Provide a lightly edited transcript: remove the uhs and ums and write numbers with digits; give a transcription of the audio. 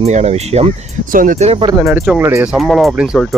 உண்மையான விஷயம். ஸோ இந்த திரைப்படத்தில் நடித்தவங்களுடைய சம்பளம் அப்படின்னு சொல்லிட்டு.